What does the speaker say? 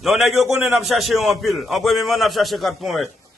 Non, nèg yo konnen n ap chache yo anpil. An premyeman, n ap chache 4 ponyèt.